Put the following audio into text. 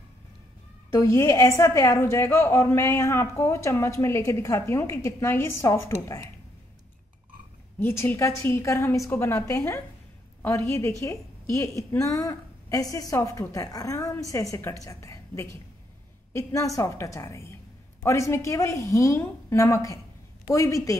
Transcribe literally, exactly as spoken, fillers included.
तो ये ऐसा तैयार हो जाएगा। और मैं यहाँ आपको चम्मच में लेके दिखाती हूँ कि कितना ये सॉफ्ट होता है। ये छिलका छील कर हम इसको बनाते हैं और ये देखिए ये इतना ऐसे सॉफ्ट होता है, आराम से ऐसे कट जाता है। देखिए इतना सॉफ्ट अचार है ये, और इसमें केवल हींग, नमक है, कोई भी तेल।